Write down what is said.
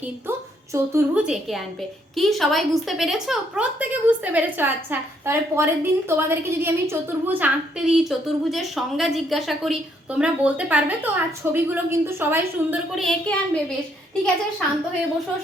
কিন্তু চতুর্ভুজ এঁকে আনবে। কি সবাই বুঝতে পেরেছো? প্রত্যেকে বুঝতে পেরেছো? আচ্ছা, তাহলে পরের দিন তোমাদেরকে যদি আমি চতুর্ভুজ আঁকতে দিই, চতুর্ভুজের সংজ্ঞা জিজ্ঞাসা করি, তোমরা বলতে পারবে তো? আর ছবিগুলো কিন্তু সবাই সুন্দর করে এঁকে আনবে। বেশ, ঠিক আছে, শান্ত হয়ে বসো।